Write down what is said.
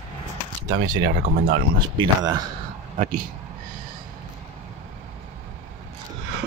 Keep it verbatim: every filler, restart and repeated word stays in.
También sería recomendable una aspirada aquí.